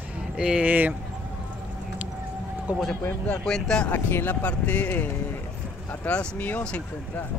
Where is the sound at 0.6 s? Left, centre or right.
Right.